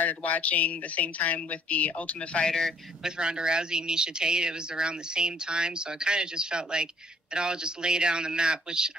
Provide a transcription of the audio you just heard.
Watching the same time with the Ultimate Fighter with Ronda Rousey, Miesha Tate. It was around the same time. So I kind of just felt like it all just laid out on the map, which